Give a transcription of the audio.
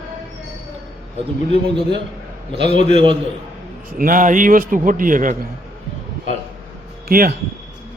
હા, તું વિડીયો બંધ કરી દે અને કાકા બધી વાત કરે. ના, એ વસ્તુ ખોટી છે કાકા. હાલ. ક્યાં?